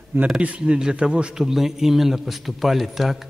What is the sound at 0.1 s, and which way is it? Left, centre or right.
Speech, right.